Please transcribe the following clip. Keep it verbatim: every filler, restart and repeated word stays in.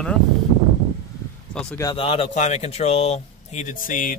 It's also got the auto climate control, heated seat,